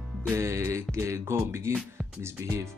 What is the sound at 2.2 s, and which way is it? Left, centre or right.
Speech, right.